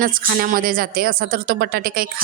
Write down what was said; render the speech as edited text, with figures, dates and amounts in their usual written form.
खाण्यामध्ये जाते. असा तर तो बटाटे काही.